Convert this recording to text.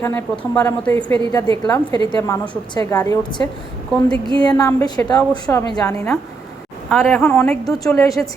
এখানে প্রথমবারের মতো এই ফেরিটা দেখলাম। ফেরিতে মানুষ উঠছে, গাড়ি উঠছে, কোন দিক গিয়ে নামবে সেটা অবশ্য আমি জানি না। আর এখন অনেক দূর চলে এসেছি।